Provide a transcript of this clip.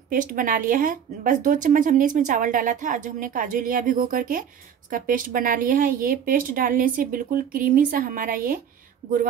Paste बना लिया है। बस 2 चम्मच हमने इसमें चावल डाला था और जो हमने काजू लिया भिगो करके उसका पेस्ट बना लिया है। ये पेस्ट डालने से बिल्कुल क्रीमी सा हमारा ये गुड़वा।